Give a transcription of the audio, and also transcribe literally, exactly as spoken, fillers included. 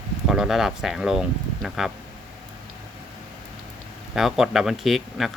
ขอลดระดับแสงลงนะครับ แล้วกดดับเบิลคลิกนะ